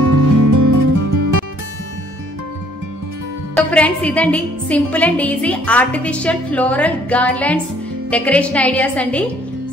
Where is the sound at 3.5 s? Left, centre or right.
Centre.